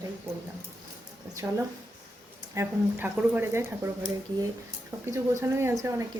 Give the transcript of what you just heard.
পরলাম। তো চলো এখন ঠাকুর ঘরে যাই, ঠাকুর ঘরে গিয়ে সব কিছু গোছানোই আছে, অনেক।